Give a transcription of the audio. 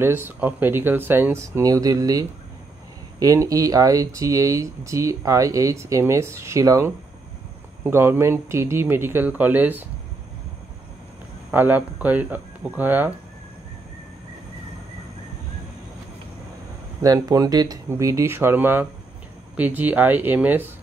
College of Medical Science, New Delhi, NEIGIHMS Shillong, Government TD Medical College, Alappuzha, then Pandit BD Sharma PGIMS.